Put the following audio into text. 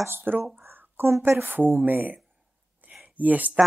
Con perfume. Y está.